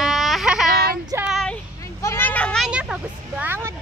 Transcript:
Anjay. Pemandangannya bagus banget.